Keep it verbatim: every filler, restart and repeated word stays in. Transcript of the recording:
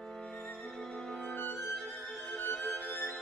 (no speech)